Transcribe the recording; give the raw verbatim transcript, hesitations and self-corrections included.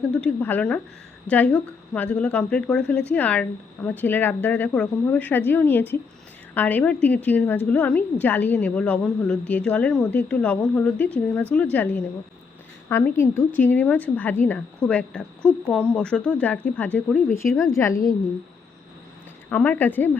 কিন্তু ঠিক ভালো না। যাই হোক, মাছগুলো কমপ্লিট করে ফেলেছি। আর আমার ছেলের আবদারে দেখো ওরকমভাবে সাজিয়েও নিয়েছি। আর এবার চিংড়ি মাছগুলো আমি জ্বালিয়ে নেব লবণ হলুদ দিয়ে। জলের মধ্যে একটু লবণ হলুদ দিয়ে চিংড়ি মাছগুলো জ্বালিয়ে নেব। আমি কিন্তু চিংড়ি মাছ ভাজি না খুব একটা, খুব কম বশত যার কি ভাজে করি, বেশিরভাগ জ্বালিয়েই নিই। আমার কাছে।